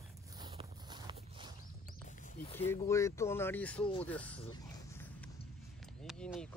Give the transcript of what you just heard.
池越えとなりそうです。右に行く。